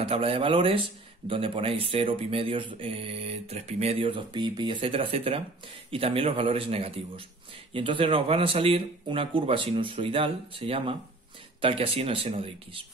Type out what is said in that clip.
Tabla de valores donde ponéis 0, pi medios, 3 pi medios, 2 pi, pi, etcétera, etcétera, y también los valores negativos. Y entonces nos van a salir una curva sinusoidal, se llama, tal que así en el seno de x.